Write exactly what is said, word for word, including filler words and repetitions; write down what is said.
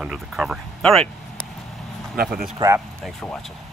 Under the cover. All right. Enough of this crap. Thanks for watching.